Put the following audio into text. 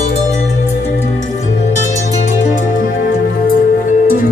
(no speech)